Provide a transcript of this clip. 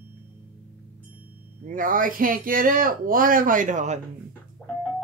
No, I can't get it. What have I done?